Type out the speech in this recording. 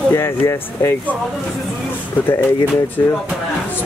Yes, yes, eggs. Put the egg in there too.